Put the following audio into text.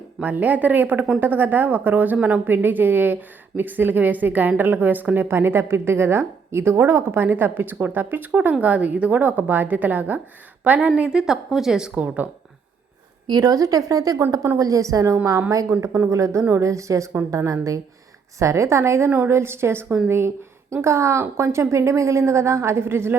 మళ్ళీ అయితే రేపటికి ఉంటుంది కదా. ఒకరోజు మనం పిండి మిక్సీలకు వేసి గ్రైండర్లకు వేసుకునే పని తప్పిద్ది కదా. ఇది కూడా ఒక పని తప్పించుకోవడం కాదు, ఇది కూడా ఒక బాధ్యతలాగా పని అనేది తక్కువ చేసుకోవటం. ఈరోజు టిఫిన్ అయితే గుంట పునుగులు చేశాను. మా అమ్మాయి గుంట పునుగులు వద్దు, నూడిల్స్ చేసుకుంటానంది. సరే, తనైతే నూడిల్స్ చేసుకుంది. ఇంకా కొంచెం పిండి మిగిలింది కదా, అది ఫ్రిడ్జ్లో.